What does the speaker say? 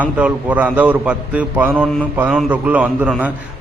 Travel போகிறா இருந்தால் ஒரு 10, 11, 11:30க்குள்ளே வந்துடணும்.